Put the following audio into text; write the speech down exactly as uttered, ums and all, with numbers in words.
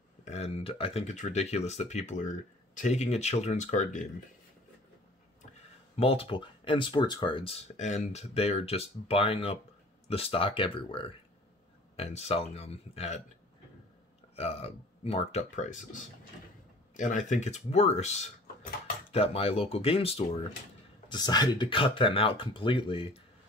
And I think it's ridiculous that people are taking a children's card game, multiple, and sports cards, and they are just buying up the stock everywhere and selling them at uh, marked up prices. And I think it's worse that my local game store decided to cut them out completely.